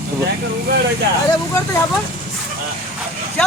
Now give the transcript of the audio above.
अरे उघडतो ह्या बघ.